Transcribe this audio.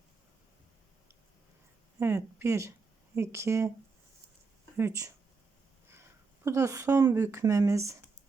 Evet, 1 2 3. Bu da son bükmemiz.